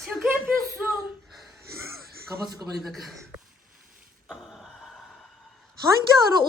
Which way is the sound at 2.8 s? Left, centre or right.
Centre.